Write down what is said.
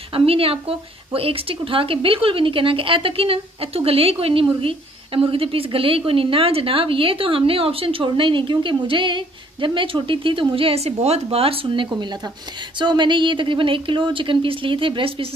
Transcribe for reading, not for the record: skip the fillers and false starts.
अम्मी ने आपको वो एक स्टिक उठा के बिल्कुल भी नहीं कहना कि ए तक ही ना, ए तू गले ही कोई नहीं मुर्गी, ए मुर्गी तो पीस गले ही कोई नहीं। ना जनाब, ये तो हमने ऑप्शन छोड़ना ही नहीं, क्योंकि मुझे जब मैं छोटी थी तो मुझे ऐसे बहुत बार सुनने को मिला था। सो मैंने ये तकरीबन 1 kilo chicken piece लिए थे, ब्रेस्ट पीस।